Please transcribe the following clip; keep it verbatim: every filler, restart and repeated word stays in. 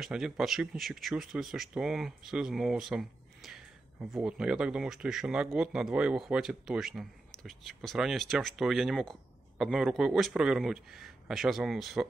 Один подшипничек чувствуется, что он с износом. Вот, но я так думаю, что еще на год, на два его хватит точно. То есть по сравнению с тем, что я не мог одной рукой ось провернуть, а сейчас он с